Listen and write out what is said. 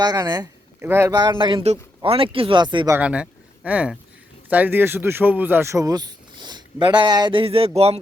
বাগানে, এই ভাইয়ের বাগানটা কিন্তু অনেক কিছু আছে এই বাগানে। হ্যাঁ, চারিদিকে শুধু সবুজ আর সবুজ। বেড়ায় আয় দেখি যে গম।